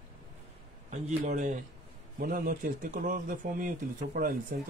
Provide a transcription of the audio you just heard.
Angie Lore, buenas noches. ¿Qué color de foamy utilizó para el centro?